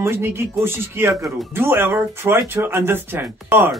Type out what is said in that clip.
समझने की कोशिश किया करो। Do ever try to understand. Or.